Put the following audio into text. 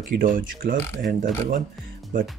Doge Club and the other one, but